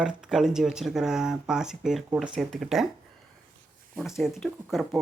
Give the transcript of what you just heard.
வறுத்து கழிஞ்சி வச்சுருக்கிற பாசிப்பயிறு கூட சேர்த்துக்கிட்டேன். கூட சேர்த்துட்டு குக்கரை.